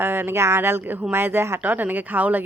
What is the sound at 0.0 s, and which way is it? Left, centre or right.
Speech, right.